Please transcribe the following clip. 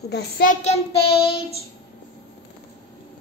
The second page.